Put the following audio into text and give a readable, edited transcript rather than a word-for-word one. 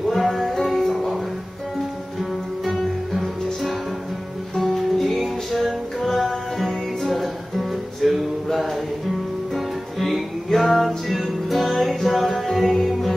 ไว้สองรอบนะ ช้าๆยิ่งฉันใกล้ เธอ เท่าไร ยิ่งอยากจะเผยใจ